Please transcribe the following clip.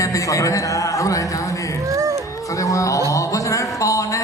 เป็นยังไงนะฮะ ไม่เป็นไรจ้านี่เขาเรียกว่า อ๋อ เพราะฉะนั้นปอนนะ